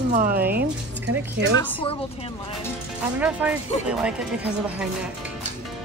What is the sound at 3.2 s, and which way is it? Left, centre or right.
Speech, centre.